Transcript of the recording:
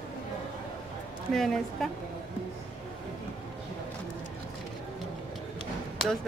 Vean esta.